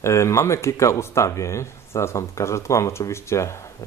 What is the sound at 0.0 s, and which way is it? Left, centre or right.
Speech, left.